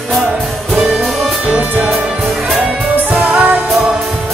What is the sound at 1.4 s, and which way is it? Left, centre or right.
Music, right.